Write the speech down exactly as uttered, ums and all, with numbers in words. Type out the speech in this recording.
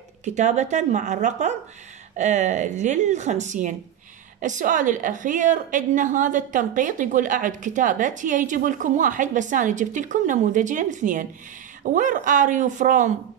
كتابة مع الرقم آه للخمسين. السؤال الأخير عندنا هذا التنقيط، يقول أعد كتابة، هي يجيب لكم واحد بس أنا جبت لكم نموذجين اثنين. Where are you from؟